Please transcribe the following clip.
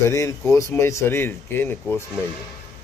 શરીર કોષમય શરીર કે ને કોષમય.